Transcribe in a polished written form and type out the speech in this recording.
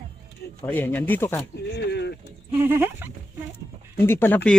O, ayan, yan. Dito ka. Hindi pala.